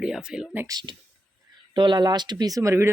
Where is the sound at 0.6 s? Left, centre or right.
Right.